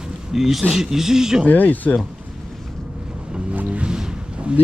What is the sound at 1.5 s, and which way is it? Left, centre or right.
Speech, left.